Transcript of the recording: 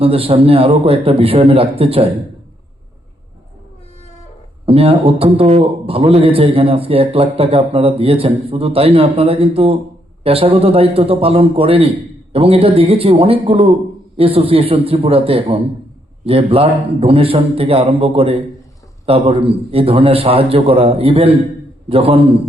আপনাদের সামনে আরও কয়েকটা বিষয় আমি রাখতে চাই। আমি অত্যন্ত ভালো লেগেছে এখানে আজকে 1 লাখ টাকা আপনারা দিয়েছেন। শুধু তাই নয়, আপনারা কিন্তু পেশাগত দায়িত্ব তো পালন করেনই, এবং এটা দেখেছি অনেকগুলো অ্যাসোসিয়েশন ত্রিপুরাতে এখন যে ব্লাড ডোনেশন থেকে আরম্ভ করে তারপর এই ধরনের সাহায্য করা, ইভেন যখন